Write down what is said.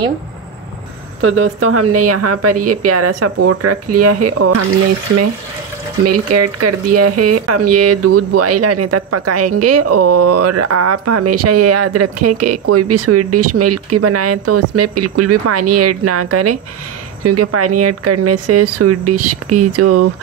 तो दोस्तों हमने यहाँ पर ये प्यारा सा पोट रख लिया है और हमने इसमें मिल्क ऐड कर दिया है। हम ये दूध बॉयल आने तक पकाएंगे। और आप हमेशा ये याद रखें कि कोई भी sweet dish milk की बनाएं तो उसमें बिल्कुल भी पानी ऐड ना करें, क्योंकि पानी ऐड करने से स्वीट डिश की जो